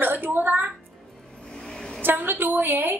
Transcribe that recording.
Đỡ chua ta? Sao nó chua vậy?